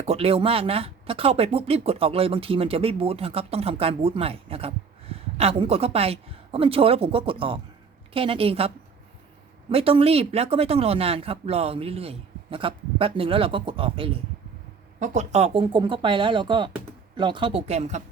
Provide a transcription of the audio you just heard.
กดเร็วมากนะ ถ้าเข้าไปปุ๊บรีบกดออกเลยบางทีมันจะไม่บูตนะครับ ต้องทำการบูตใหม่นะครับ อ่ะผมกดเข้าไปเพราะมันโชว์แล้วผมก็กดออก แค่นั้นเองครับ ไม่ต้องรีบแล้วก็ไม่ต้องรอนานครับ รอไปเรื่อยๆนะครับแป๊บหนึ่งแล้วเราก็กดออกได้เลย พอกดออกวงกลมเข้าไปแล้วเราก็ รอเข้าโปรแกรมครับ